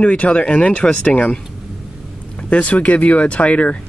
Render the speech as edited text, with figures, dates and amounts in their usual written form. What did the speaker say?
Into each other and then twisting them. This would give you a tighter